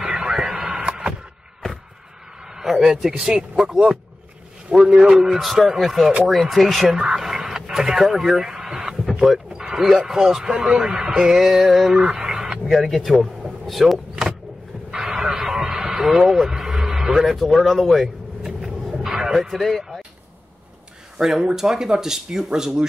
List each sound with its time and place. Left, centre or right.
0.0 s radio: centre
2.4 s a man's voice: centre
4.8 s a man's voice: centre
5.2 s speech: centre
7.2 s a sound: centre
8.9 s a sound: centre
9.3 s speech: centre
14.9 s vehicle: centre
21.2 s speech: centre